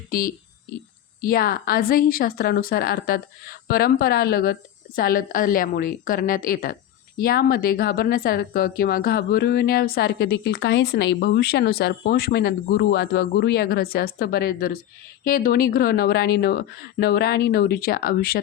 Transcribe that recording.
या आजही शास्त्रानुसार अर्थात परंपरागत चालत आल्यामुळे करण्यात येतात. यामध्ये घाबरण्यासारखं किंवा घाबरविण्यासारखं देखील काहीच नाही. भविष्यानुसार पौष महिन्यात गुरु अथवा गुरु या ग्रहाचे अस्त बरेच दररोज हे दोन्ही ग्रह नवरा आणि नवरीच्या आयुष्यात.